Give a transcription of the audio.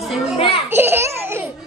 Say who you are.